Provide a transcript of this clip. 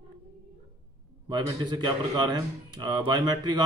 Biometric से क्या प्रकार है? बायोमेट्रिक।